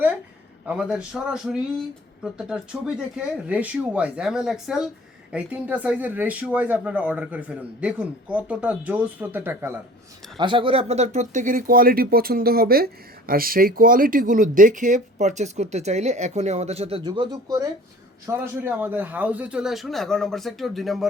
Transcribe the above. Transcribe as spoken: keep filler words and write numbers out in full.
আমাদের সরাসরি প্রত্যেকটার ছবি দেখে ratio wise M L XL এই তিনটা সাইজের রেশিও ওয়াইজ আপনারা অর্ডার করে ফেলুন। দেখুন কতটা জোস প্রত্যেকটা কালার। আশা করি আপনাদের প্রত্যেকেরই কোয়ালিটি পছন্দ হবে। আর সেই কোয়ালিটিগুলো দেখে পারচেস করতে চাইলে এখনই আমাদের সাথে যোগাযোগ করে সরাসরি আমাদের হাউসে চলে আসুন, এগারো নম্বর সেক্টর, দুই নম্বর।